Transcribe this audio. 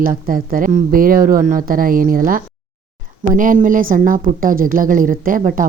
ಆಗ್ತಾ ಇರ್ತಾರೆ. ಬೇರೆಯವರು ಅನ್ನೋ ಥರ ಏನಿರಲ್ಲ. ಮನೆ ಅಂದಮೇಲೆ ಸಣ್ಣ ಪುಟ್ಟ ಜಗಳಗಳಿರುತ್ತೆ, ಬಟ್.